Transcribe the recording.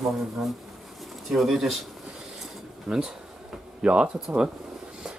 Machen kann. Theoretisch. Moment. Ja, Tatsache.